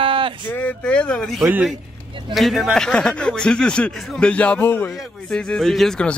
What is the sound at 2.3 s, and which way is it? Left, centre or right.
Speech, centre.